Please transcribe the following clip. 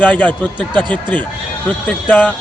জায়গায়, প্রত্যেকটা ক্ষেত্রে, প্রত্যেকটা।